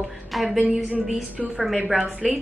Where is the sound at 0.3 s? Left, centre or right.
Centre.